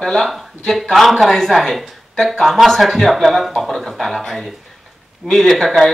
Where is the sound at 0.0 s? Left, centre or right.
Centre.